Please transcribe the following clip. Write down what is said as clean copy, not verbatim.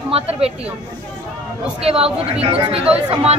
मात्र बेटी हूँ, उसके बावजूद भी कुछ भी कोई सम्मान।